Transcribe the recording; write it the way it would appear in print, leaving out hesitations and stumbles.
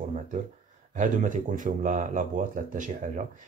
Formateur. هادو ما تيكون فيهم لا boîte لا حتى شي حاجة.